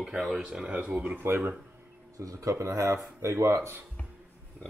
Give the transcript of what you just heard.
Calories, and it has a little bit of flavor. So it's a cup and a half egg whites.